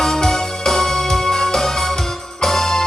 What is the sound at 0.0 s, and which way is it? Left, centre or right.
Music, centre.